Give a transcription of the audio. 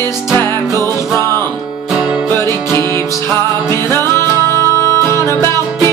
His tackles wrong, but he keeps hopping on about.